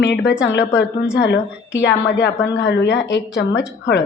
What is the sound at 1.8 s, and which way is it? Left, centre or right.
A woman's voice, left.